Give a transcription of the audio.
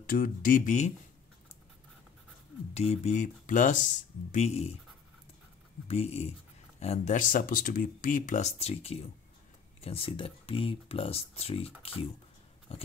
To DB, DB plus BE, BE, and that's supposed to be P plus 3Q. You can see that P plus 3Q. Okay.